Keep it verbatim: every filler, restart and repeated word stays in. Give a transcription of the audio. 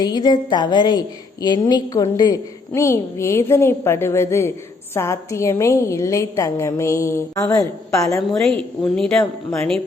செய்த தவறை எண்ணிக்கொண்டு நீ வேதனைப்படுவது சாத்தியமே இல்லை தங்கமே. அவர் பலமுறை உன்னிடம் மன்னிப்பு.